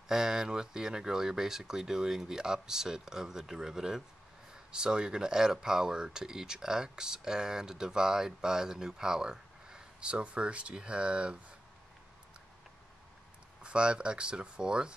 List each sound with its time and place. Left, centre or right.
0.1 s speech: centre
13.6 s speech: centre